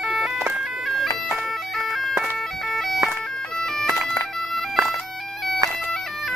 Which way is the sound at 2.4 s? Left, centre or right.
Centre.